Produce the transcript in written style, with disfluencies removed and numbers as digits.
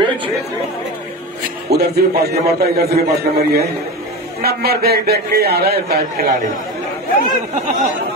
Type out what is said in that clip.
उधर से भी 5 नंबर था, इधर से भी 5 नंबर ही है। नंबर देख देख के आ रहा है शायद खिलाड़ी।